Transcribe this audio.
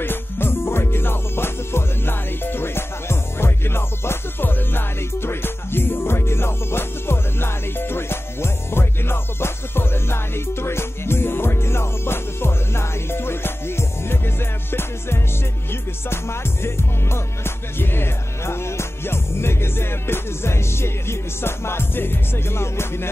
Breaking off a buster for the 93. Breaking off a buster for the 93. Yeah. Breaking off a buster for the 93. What? Breaking off a buster for the 93. Yeah. Breaking off a buster for the 93. Yeah. Niggas and bitches and shit, you can suck my dick. Yeah. Yo, niggas and bitches ain't shit, you can suck my dick. Sing along with me now.